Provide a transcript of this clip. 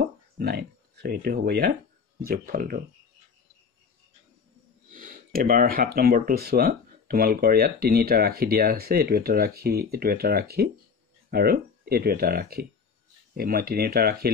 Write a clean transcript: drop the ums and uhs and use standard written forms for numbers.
9। চ' এইটো হ'ব ইয়াৰ যোগফলটো। এইবাৰ 7 নম্বৰটো চোৱা। তোমালোকৰ ইয়াত তিনিটা ৰাশি দিয়া আছে, এইটো এটা ৰাশি, এইটো এটা ৰাশি আৰু এইটো এটা ৰাশি। এই মই তিনিটা ৰাশি।